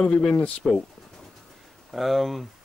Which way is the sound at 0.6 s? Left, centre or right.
Centre.